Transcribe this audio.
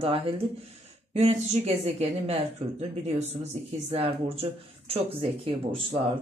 Dahildir. Yönetici gezegeni Merkür'dür. Biliyorsunuz İkizler Burcu çok zeki burçlardır.